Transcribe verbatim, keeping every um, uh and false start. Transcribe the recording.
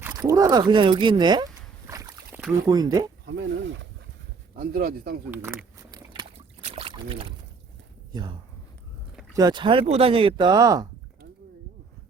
소라가 그냥 여기 있네? 물고인데? 밤에는 안 들어가지, 땅속으로. 밤에는. 야, 야, 잘 보고 다녀야겠다. 안 보여요.